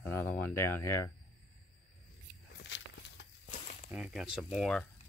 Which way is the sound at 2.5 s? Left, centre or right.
Left.